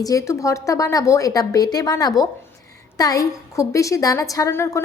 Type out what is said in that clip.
যেহেতু ভর্তা বানাবো, এটা বেটে বানাবো, তাই খুব বেশি দানা ছাড়ানোর কোনো